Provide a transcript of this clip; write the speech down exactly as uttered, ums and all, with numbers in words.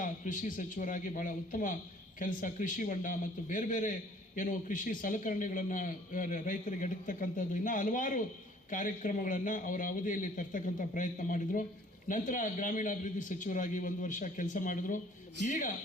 ಕೃಷಿ ಸಚಿವರಾಗಿ ಬಹಳ ಉತ್ತಮ ಕೆಲಸ, ಕೃಷಿ ಹೊಂಡ ಮತ್ತು ಬೇರೆ ಬೇರೆ ಏನು ಕೃಷಿ ಸಲಕರಣೆಗಳನ್ನು ರೈತರಿಗೆ ಎಟಕ್ತಕ್ಕಂಥದ್ದು, ಇನ್ನೂ ಹಲವಾರು ಕಾರ್ಯಕ್ರಮಗಳನ್ನು ಅವರ ಅವಧಿಯಲ್ಲಿ ತರ್ತಕ್ಕಂಥ ಪ್ರಯತ್ನ ಮಾಡಿದರು. ನಂತರ ಗ್ರಾಮೀಣಾಭಿವೃದ್ಧಿ ಸಚಿವರಾಗಿ ಒಂದು ವರ್ಷ ಕೆಲಸ ಮಾಡಿದ್ರು. ಈಗ.